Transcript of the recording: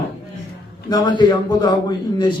남한테 양보도 하고 인내심.